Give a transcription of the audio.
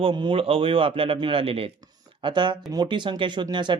मूळ अवयव आपल्याला मिळालेले आहेत. आता मोठी संख्या शोधण्यासाठी.